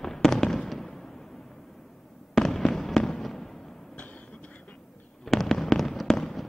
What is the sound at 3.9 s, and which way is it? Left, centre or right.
Train, left.